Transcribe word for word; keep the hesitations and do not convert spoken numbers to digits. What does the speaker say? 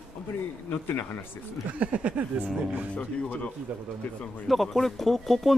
あんまり載ってない話ですね。ですね。そういうほど。聞いたことはなかった。だからこれこここ。